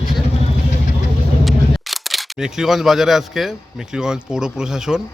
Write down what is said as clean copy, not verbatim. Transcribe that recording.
মেখলিগঞ্জ বাজারে আজকে মেখলিগঞ্জ পৌর প্রশাসন।